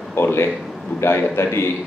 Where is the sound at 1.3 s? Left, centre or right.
Left.